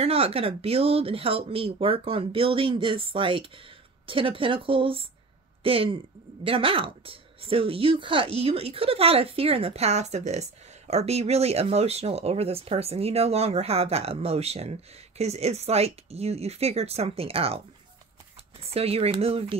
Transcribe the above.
Not going to build and help me work on building this like Ten of Pentacles, then I'm out. So you could have had a fear in the past of this, or be really emotional over this person. You no longer have that emotion because it's like you figured something out. So you removed the